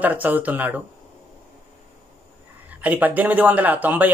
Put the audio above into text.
తరగతి చదువుతున్నాడు. అది 1890.